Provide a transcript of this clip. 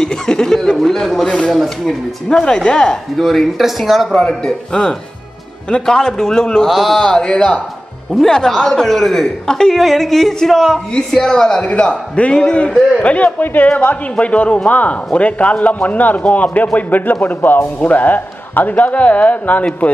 இல்ல, உள்ள இருக்கும்போதே இப்படிதான் நசுங்கி இருந்துச்சு. என்னதுடா இது? இது ஒரு இன்ட்ரெஸ்டிங்கான ப்ராடக்ட். என்ன கால் இப்படி உள்ள உள்ள விட்டு? அதேதான். உண்மையா தான். கால் கழுவுறது. ஐயோ, எனக்கு ஈஸிடா. ஈஸியான வேலை, அதுக்குதான். டெய்லி வெளியே போயிட்டு வாக்கிங் போயிட்டு வருவோமா, ஒரே கால்லாம் மண்ணா இருக்கும், அப்படியே போய் பெட்ல படுப்பா அவங்க கூட. அதுக்காக நான் இப்போ.